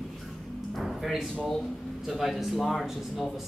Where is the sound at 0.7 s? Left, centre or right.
Centre.